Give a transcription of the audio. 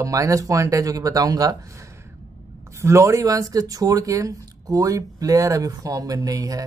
Minus point है जो कि बताऊंगा। लॉरी इवांस के छोड़ के कोई प्लेयर अभी फॉर्म में नहीं है।